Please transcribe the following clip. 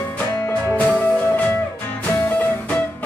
(no speech)